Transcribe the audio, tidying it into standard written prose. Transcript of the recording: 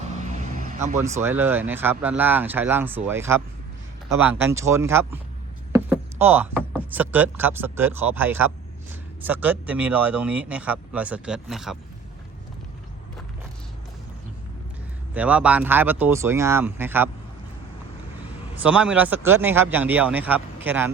ด้านบนสวยเลยนะครับ ด้านล่างชายล่างสวยครับ ระหว่างกันชนครับ อ้อสเกิร์ตครับสเกิร์ตขออภัยครับ สเกิร์ตจะมีรอยตรงนี้นะครับ รอยสเกิร์ตนะครับ แต่ว่าบานท้ายประตูสวยงามนะครับ ส่วนมากมีรอยสเกิร์ตนะครับอย่างเดียวนะครับ แค่นั้น